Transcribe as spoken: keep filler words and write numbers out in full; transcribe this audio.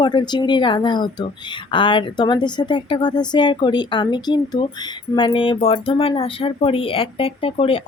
পটল চিংড়ি রাঁধা হতো। আর তোমাদের সাথে একটা কথা শেয়ার করি, আমি কিন্তু মানে বর্ধমান আসার পরই একটা একটা করে।